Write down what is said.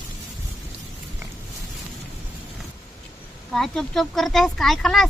काय चुप चुप करतेस? काय खालास?